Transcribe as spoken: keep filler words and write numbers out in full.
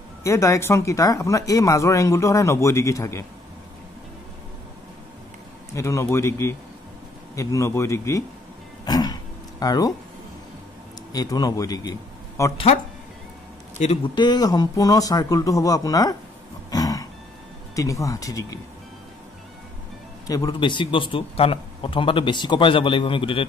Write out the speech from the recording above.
এই ডাইৰেকশ্যনকেইটাৰ আপোনাৰ এই মাজৰ এংগুলটো সদায় নব্বৈ ডিগ্ৰী থাকে। এইটো নব্বৈ ডিগ্ৰী, এইটো নব্বৈ ডিগ্ৰী আৰু এইটো নব্বৈ ডিগ্ৰী। অৰ্থাৎ এইটো গোটেই সম্পূৰ্ণ চাৰ্কলটো হ'ব আপোনাৰ তিনিশ ষাঠি ডিগ্ৰী। এইবোৰতো বেছিক বস্তু, কাৰণ প্ৰথমবাৰতো বেছিকৰ পৰাই যাব লাগিব আমি গোটেই।